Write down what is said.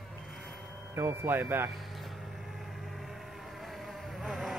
Then we'll fly it back.